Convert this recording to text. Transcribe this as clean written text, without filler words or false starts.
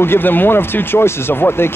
We'll give them one of two choices of what they